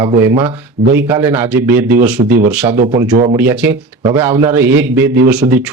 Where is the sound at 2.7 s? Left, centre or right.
Right.